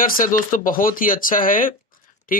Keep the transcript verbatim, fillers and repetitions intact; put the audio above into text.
है दोस्तों, बहुत ही अच्छा है, ठीक।